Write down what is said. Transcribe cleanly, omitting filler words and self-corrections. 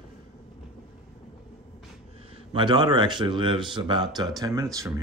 My daughter actually lives about 10 minutes from here.